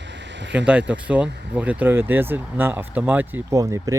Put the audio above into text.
Hyundai Tucson, 2-літровий дизель на автоматі, повний привід.